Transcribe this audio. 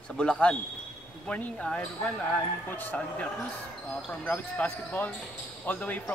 Sa Bulacan. Good morning, everyone. I'm Coach Sally Del Cruz from Rabbits Basketball, all the way from